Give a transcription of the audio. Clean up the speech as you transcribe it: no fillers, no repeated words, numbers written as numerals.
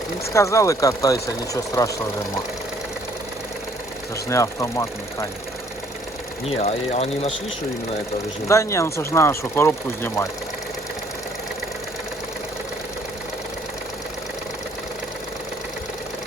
Ну, сказали, катайся, нічого страшного нема. Це ж не автомат, механіка. Не, а они нашли, что именно это режим? Да ні, ну це ж на що, коробку знімати.